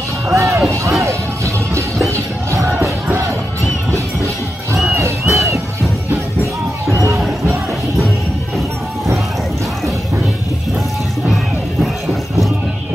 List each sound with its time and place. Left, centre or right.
0.3 s music: right
4.9 s music: right
6.9 s a sound: right